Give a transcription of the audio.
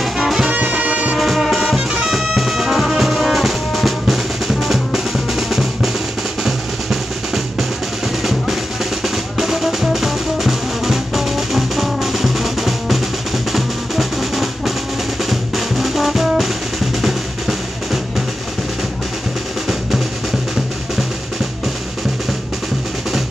(no speech)